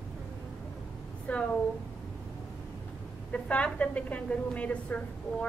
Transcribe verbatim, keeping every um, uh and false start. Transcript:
So the fact that the kangaroo made a surfboard.